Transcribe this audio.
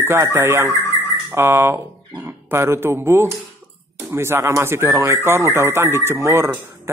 Juga ada yang baru tumbuh, misalkan masih dorong ekor, mudah-mudahan dijemur.